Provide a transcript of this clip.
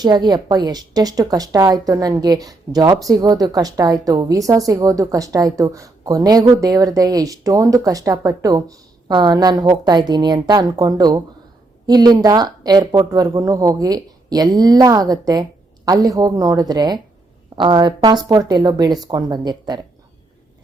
ಖುಷಿಯಾಗಿ, ಅಪ್ಪ, ಎಷ್ಟೆಷ್ಟು ಕಷ್ಟ ಆಯಿತು ನನಗೆ, ಜಾಬ್ ಸಿಗೋದು ಕಷ್ಟ ಆಯಿತು, ವೀಸಾ ಸಿಗೋದು ಕಷ್ಟ ಆಯಿತು, ಕೊನೆಗೂ ದೇವರ ದಯೆ ಇಷ್ಟೊಂದು ಕಷ್ಟಪಟ್ಟು ನಾನು ಹೋಗ್ತಾ ಇದ್ದೀನಿ ಅಂತ ಅಂದ್ಕೊಂಡು ಇಲ್ಲಿಂದ ಏರ್ಪೋರ್ಟ್ವರೆಗೂ ಹೋಗಿ ಎಲ್ಲ ಆಗುತ್ತೆ. ಅಲ್ಲಿ ಹೋಗಿ ನೋಡಿದ್ರೆ ಪಾಸ್ಪೋರ್ಟ್ ಎಲ್ಲೋ ಬೀಳಿಸ್ಕೊಂಡು ಬಂದಿರ್ತಾರೆ.